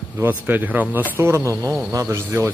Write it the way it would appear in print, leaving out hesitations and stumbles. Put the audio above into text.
25 грамм на сторону, но надо же сделать.